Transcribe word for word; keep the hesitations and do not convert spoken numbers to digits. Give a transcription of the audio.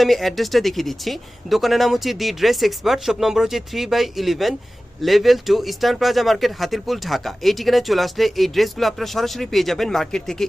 আমি অ্যাড্রেসটা দেখিয়ে দিচ্ছি। দোকানের নাম হচ্ছে দি dress expert, shop number হচ্ছে three by eleven, level two, Eastern Plaza Market, Hatirpool, Dhaka. এই ঠিকানায় চলে আসলে এই ড্রেসগুলো আপনারা সরাসরি পেয়ে যাবেন মার্কেট থেকে।